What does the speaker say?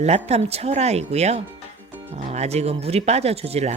라탐 철화이고요. 아직은 물이 빠져주질.